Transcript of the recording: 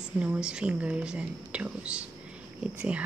Nose, fingers and toes. It's a.